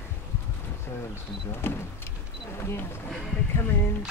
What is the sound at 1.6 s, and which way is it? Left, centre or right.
Speech, left.